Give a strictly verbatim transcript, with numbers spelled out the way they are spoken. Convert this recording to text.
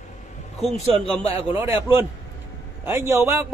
Khung sườn gầm bệ của nó đẹp luôn. Đấy, nhiều bác.